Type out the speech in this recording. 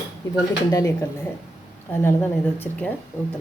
இது வந்து கிண்டாலிய கல், அதனால தான் நான் இதை வச்சுருக்கேன், ஊற்றலை.